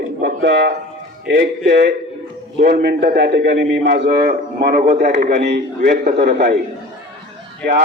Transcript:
फक्त 1 ते 2 मिनिटं त्या ठिकाणी मी माझं मनोगत त्या ठिकाणी व्यक्त करत आहे. की.